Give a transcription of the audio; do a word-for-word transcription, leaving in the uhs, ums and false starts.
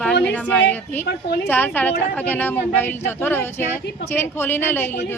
મેળામાં આવી હતી. ચાર સાડા ચાર વાગ્યાના મોબાઈલ જતો રહ્યો છે, ચેન ખોલીને લઈ લીધો.